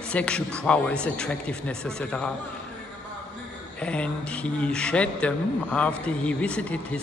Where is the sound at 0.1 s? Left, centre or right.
Centre.